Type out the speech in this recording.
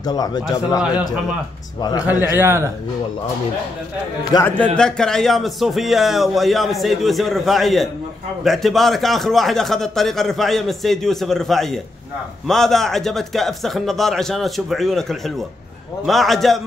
عبد الله أحمد جابر الله يرحمه ويخلي عياله. اي والله امين. قاعد نتذكر أيام الصوفية وأيام السيد يوسف الرفاعيه، باعتبارك آخر واحد اخذ الطريقة الرفاعيه من السيد يوسف الرفاعيه. نعم. ماذا عجبتك؟ افسخ النظارة عشان أشوف عيونك الحلوة. ما عجب.